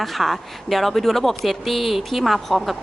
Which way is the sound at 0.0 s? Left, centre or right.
Centre.